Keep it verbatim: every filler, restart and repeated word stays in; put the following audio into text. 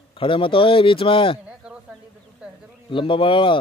खड़े मत होए बीच में, लंबा बड़ा।